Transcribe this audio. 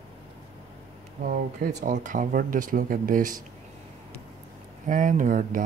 Okay, it's all covered. Just look at this. And we're done.